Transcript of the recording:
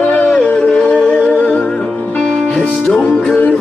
Het is donker.